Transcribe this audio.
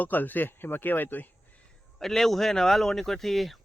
Local છે એમાં કહેવાય તોય. એટલે એવું છે ને, હાલો ઓની પરથી.